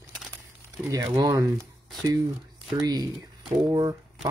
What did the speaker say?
Yeah, 1, 2, 3, 4,